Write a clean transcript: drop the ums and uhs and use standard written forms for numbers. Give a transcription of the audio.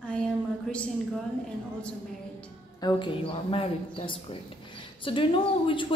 I am a Christian girl and also married. Okay, you are married. That's great. So do you know which